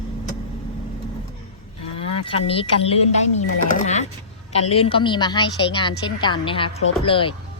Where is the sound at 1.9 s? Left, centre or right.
Left.